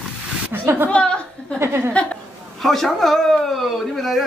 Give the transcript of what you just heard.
幸福。好香哦！你们来。